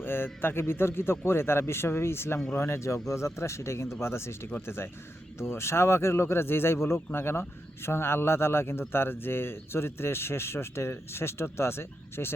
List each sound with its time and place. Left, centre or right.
0.0 s speech: left